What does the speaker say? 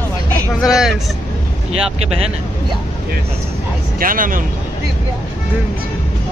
कांग्रेस। ये आपके बहन है? क्या नाम है उनका? दिव्या।